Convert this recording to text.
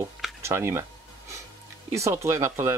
czy anime. I są tutaj naprawdę